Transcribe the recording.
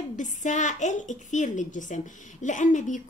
السائل كثير للجسم، لأنه.